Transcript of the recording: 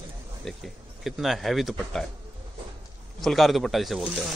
देखिए कितना हैवी दुपट्टा है, फुलकारी दुपट्टा जिसे बोलते हैं।